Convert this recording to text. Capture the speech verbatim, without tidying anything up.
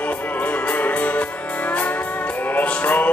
All strong.